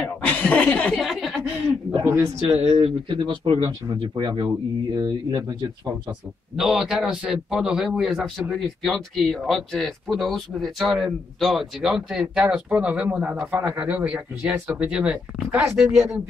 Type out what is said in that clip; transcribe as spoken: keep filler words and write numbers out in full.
A powiedzcie, y, kiedy wasz program się będzie pojawiał i y, ile będzie trwał czasu? No teraz po nowemu je zawsze byli w piątki od wpół do ósmej wieczorem do dziewiątej. Teraz po nowemu na, na falach radiowych, jak już jest, to będziemy w każdym jeden.